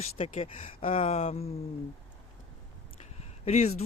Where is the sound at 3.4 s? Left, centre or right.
Left.